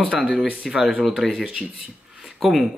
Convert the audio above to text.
Nonostante dovessi fare solo 3 esercizi. Comunque.